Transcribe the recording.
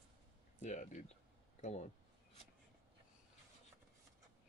Yeah, dude. Come on.